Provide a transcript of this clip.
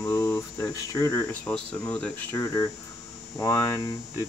Move the extruder is supposed to move the extruder 1